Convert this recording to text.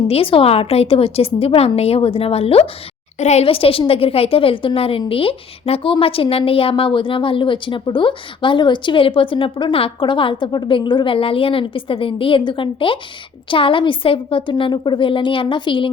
So auto అయితే వచ్చేసింది. ఇప్పుడు అన్నయ్య వదిన వాళ్ళు రైల్వే స్టేషన్ దగ్గరికి అయితే వెళ్తున్నారండి. నాకు మా చిన్నన్నయ్య మా వదిన వాళ్ళు వచ్చినప్పుడు, వాళ్ళు వచ్చి వెళ్ళిపోతున్నప్పుడు నాకు కూడా వాళ్ళతో పాటు బెంగళూరు వెళ్ళాలి అని అనిపిస్తుందండి. ఎందుకంటే చాలా మిస్ అయిపోతున్నాను ఇప్పుడు వీళ్ళని అన్న ఫీలింగ్.